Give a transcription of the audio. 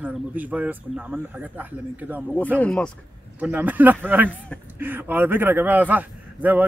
لو مفيش فيروس كنا عملنا حاجات أحلى من كده. هو فين ال mask؟ كنا عملنا pranks. وعلى فكرة يا جماعة، صح زي ما.